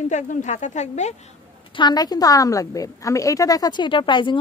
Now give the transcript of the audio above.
কিন্তু একদম ঢাকা থাকবে, ঠান্ডায় কিন্তু আরাম লাগবে। আমি এইটা দেখাচ্ছি, এটার প্রাইসিং।